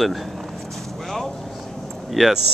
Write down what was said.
Well? Yes.